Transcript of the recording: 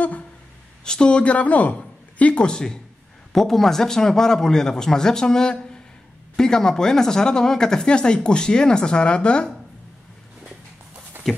στο κεραυνό. 20. Πω πω, μαζέψαμε πάρα πολύ έδαφος. Μαζέψαμε, πήγαμε από 1 στα 40, πάμε κατευθείαν στα 21 στα 40. Και